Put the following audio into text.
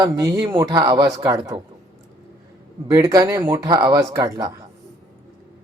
मीही मोठा आवाज काढतो. बेडकाने मोठा आवाज काढला.